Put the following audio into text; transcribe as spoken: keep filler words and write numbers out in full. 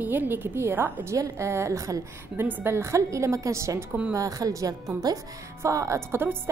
اللي كبيرة ديال آه، الخل. بالنسبة للخل الا ما كانش عندكم خل ديال التنظيف فتقدروا.